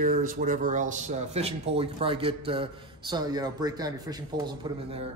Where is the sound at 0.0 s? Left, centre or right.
Right.